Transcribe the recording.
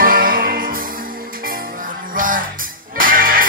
Right.